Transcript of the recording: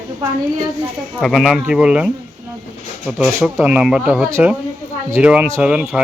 আপনার নাম কি বললেন? তো দর্শক, তার নাম্বারটা হচ্ছে 017।